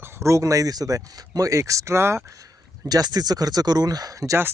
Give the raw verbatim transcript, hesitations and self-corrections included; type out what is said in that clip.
रोग नाही दिसत आहे. मग एक्स्ट्रा जास्तीचं खर्च करून जास्त.